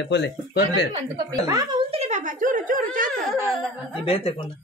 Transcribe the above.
ಪೋಲೆ ಕೊರ್ಪೇರು. ಬಾಬಾ ಉಂತಲೆ ಬಾಬಾ ಚೂರು ಚೂರು ಚಾತು. ಈ ಬೇತೆ ಕೊಂಡ.